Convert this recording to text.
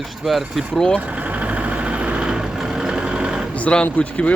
4 Pro. Зранку тільки.